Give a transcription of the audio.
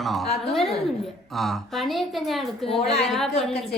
അങ്ങനെയൊന്നുമില്ല. പണിയൊക്കെ ഞാൻ എടുക്കുന്നുണ്ട്. എല്ലാ പണി.